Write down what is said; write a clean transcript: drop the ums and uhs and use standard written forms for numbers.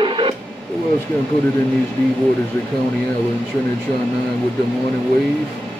Who else can put it in these deep waters of Coney Island, Trinitron 9 with the morning wave?